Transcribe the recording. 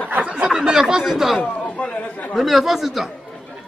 Sɛ meyɛ first sister o. Meyɛ first sister.